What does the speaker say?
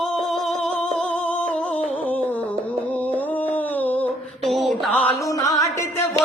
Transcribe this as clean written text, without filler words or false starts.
తూటాలు నాటితే.